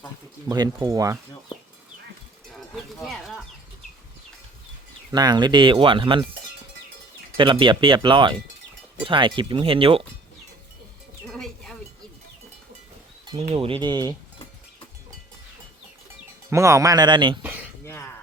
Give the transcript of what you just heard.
บ่เห็นผัว นั่งดีๆ อ้วน ให้มันเป็นระเบียบเรียบร้อย กูถ่ายคลิปอยู่ มึงเห็นอยู่ มึงอยู่ดีๆ มึงออกมาแนวใดนี่ ย่า